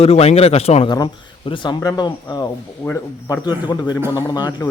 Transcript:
ഒരു ഭയങ്കര കഷ്ടമാണ്. കാരണം ഒരു സംരംഭം പടുത്തുയർത്തിക്കൊണ്ട് വരുമ്പോൾ നമ്മുടെ നാട്ടിൽ.